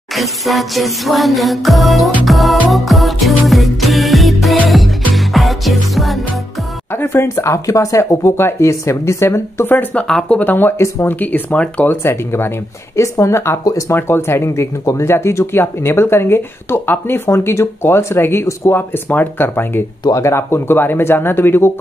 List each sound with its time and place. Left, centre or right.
0.1 s music: centre
7.0 s speech: left
10.0 s speech: centre; by 11.1 s left
11.1 s speech: centre
11.9 s speech: left
20.1 s speech: left